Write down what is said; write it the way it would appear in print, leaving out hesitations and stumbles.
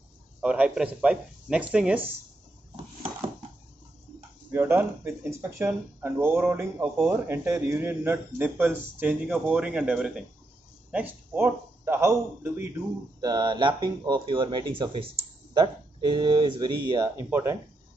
Our high pressure pipe. Next thing is, we are done with inspection and overhauling of our entire union nut, nipples, changing of O-ring and everything. Next, how do we do the lapping of your mating surface? That is very important.